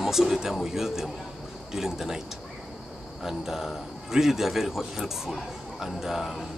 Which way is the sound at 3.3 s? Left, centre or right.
Centre.